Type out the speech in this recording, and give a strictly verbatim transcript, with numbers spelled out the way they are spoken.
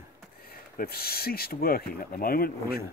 They've ceased working at the moment. We shall